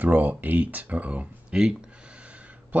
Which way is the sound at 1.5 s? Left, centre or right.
Centre.